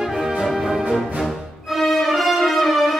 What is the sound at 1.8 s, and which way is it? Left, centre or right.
Music, centre.